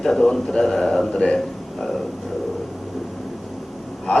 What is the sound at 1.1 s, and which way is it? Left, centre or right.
Speech, left.